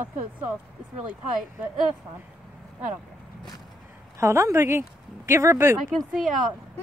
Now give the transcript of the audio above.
Because it's really tight, but it's fine. I don't care. Hold on, Boogie. Give her a boot. I can see out.